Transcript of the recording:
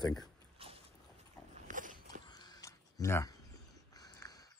Think. Yeah.